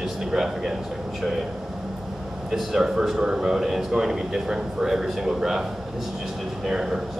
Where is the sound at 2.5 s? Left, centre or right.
Centre.